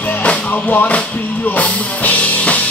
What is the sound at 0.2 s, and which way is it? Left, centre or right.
Music, left.